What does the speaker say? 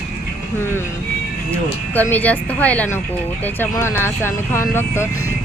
कमी जास्त व्हायला नको, त्याच्यामुळं ना असं आम्ही खाऊन बघतो.